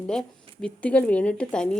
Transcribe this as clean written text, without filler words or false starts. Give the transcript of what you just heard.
വിത്തുകൾ വീണിട്ട് തനിയെ.